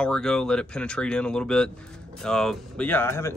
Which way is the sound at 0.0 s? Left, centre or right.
Centre.